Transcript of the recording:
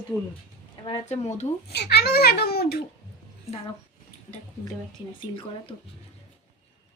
এবার হচ্ছে মধু। আমিও খাবো মধু। দাঁড়াও, এটা খুলতে পারছি না, সিল করা তো।